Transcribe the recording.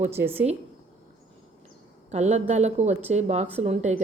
వచ్చేసి కళ్ళద్దాలకు వచ్చే బాక్సులు ఉంటాయి.